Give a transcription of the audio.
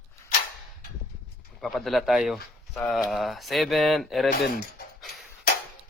Magpapadala tayo sa 7-Eleven.